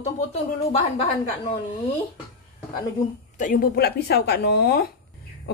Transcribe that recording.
Potong-potong dulu bahan-bahan Kak Noh ni. Kak Noh tak jumpa pula pisau Kak Noh.